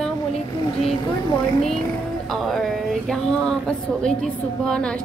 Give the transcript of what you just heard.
अस्सलाम जी, good morning. और यहाँ बस हो गई थी सुबह नाश्ता।